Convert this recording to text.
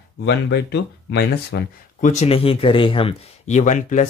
1/2 minus 1। कुछ नहीं करे हम, ये 1 प्लस।